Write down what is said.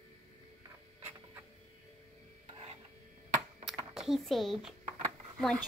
K-Sage.